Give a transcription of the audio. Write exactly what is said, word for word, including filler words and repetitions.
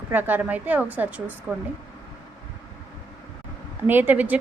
ప్రకారం అయితే ఒకసారి చూసుకోండి. నేత విద్య.